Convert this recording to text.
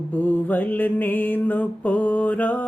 వలె నేను పోరా.